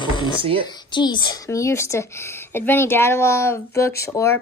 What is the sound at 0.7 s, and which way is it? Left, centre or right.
Speech, centre.